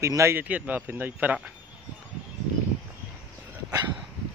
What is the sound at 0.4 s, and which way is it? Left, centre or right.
Speech, right.